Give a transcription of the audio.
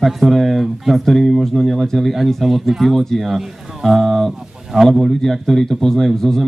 Ktorými možno neleteli ani samotní piloti alebo ľudia, ktorí to poznajú zo zeme.